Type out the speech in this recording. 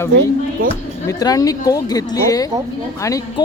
मित्रांनी कोक घेतली आहे आणि.